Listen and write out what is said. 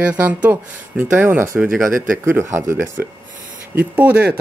計算と似たような数字が出てくるはずです。一方で、